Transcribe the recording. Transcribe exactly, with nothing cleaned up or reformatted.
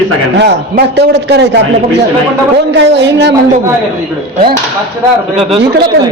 हा, बस तेवढंच करायचं आपल्या पक्षात. कोण काय होईल ना मग बघू. हा? इकडं पण.